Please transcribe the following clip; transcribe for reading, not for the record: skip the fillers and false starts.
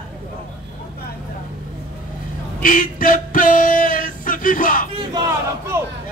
UDPS viva! Viva!